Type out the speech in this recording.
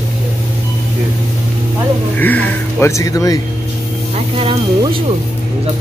Olha isso aqui também. Ai, caramujo.